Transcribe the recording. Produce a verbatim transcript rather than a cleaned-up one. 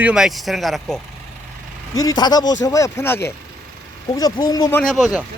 마이치처럼 갈았고. 유리 닫아보세요, 봐요, 편하게. 거기서 부흥부만 해보죠.